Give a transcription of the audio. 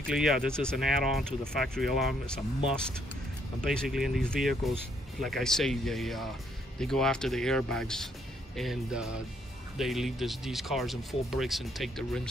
Yeah, this is an add-on to the factory alarm. It's a must. And basically in these vehicles, like I say, they go after the airbags, and they leave these cars in full brakes and take the rims.